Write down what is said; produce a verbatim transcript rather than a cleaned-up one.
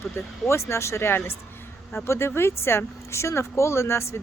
Ось наша реальність. Подивіться, що навколо нас.